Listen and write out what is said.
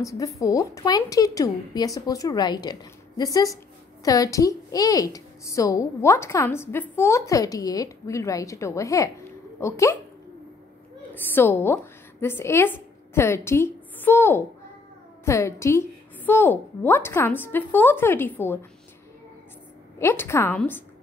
Before 22, we are supposed to write it. This is 38. So what comes before 38? We'll write it over here. Okay. So this is 34. 34. What comes before 34? It comes